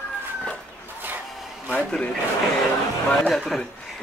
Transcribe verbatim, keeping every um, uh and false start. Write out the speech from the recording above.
Maal ture? Maal jaa turre?